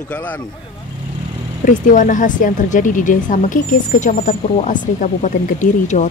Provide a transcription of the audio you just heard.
Peristiwa nahas yang terjadi di Desa Mekikis, Kecamatan Purwoasri, Kabupaten Kediri, Jawa